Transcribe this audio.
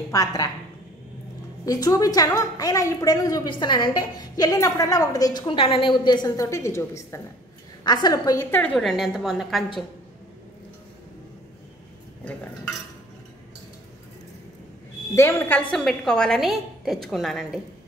పాత్ర ఇది చూపించాను. అయినా ఇప్పుడు ఎందుకు చూపిస్తున్నానంటే వెళ్ళినప్పుడల్లా ఒకటి తెచ్చుకుంటాననే ఉద్దేశంతో ఇది చూపిస్తున్నాను. అసలు ఇత్తడి చూడండి ఎంత బాగుందో కంచు. ఇదిగోండి. దేవుని కలసం పెట్టుకోవాలని తెచ్చుకున్నానండి.